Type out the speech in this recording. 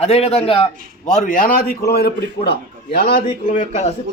అదేవిధంగా వారు యానాది కులం అయినప్పటికీ కూడా యానాది కులం యొక్క.